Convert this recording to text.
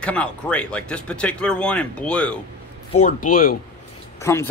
Come out great. Like this particular one in blue, Ford blue, comes